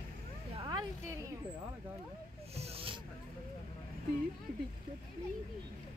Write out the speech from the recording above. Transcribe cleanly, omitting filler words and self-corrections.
யாருக்கு தெரியும்? யாரை காணோம்? தீ பிடிக்க.